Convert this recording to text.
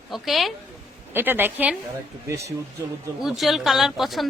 ওকে, এটা দেখেন, যারা একটু বেশি উজ্জ্বল উজ্জ্বল উজ্জ্বল কালার পছন্দ।